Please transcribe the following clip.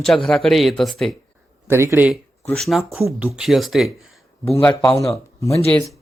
घराकडे येत असते. तर इकडे कृष्णा खूप दुःखी असते. बुंगाट पाहुणं म्हणजेच.